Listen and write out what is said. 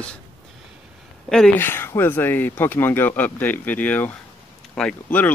Eddie with a Pokemon Go update video. Like literally.